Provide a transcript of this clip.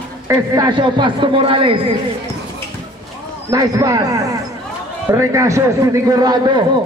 Estacio pass to Morales. Nice pass. Recasio sinigurado.